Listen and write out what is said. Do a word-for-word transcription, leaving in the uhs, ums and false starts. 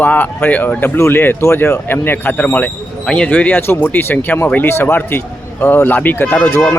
આ ડબલું લે તો જ એમને ખાતર મળે. અહીંયા જોઈ રહ્યા છો, મોટી સંખ્યામાં વહેલી સવારથી અ, લાંબી કતારો જોવા.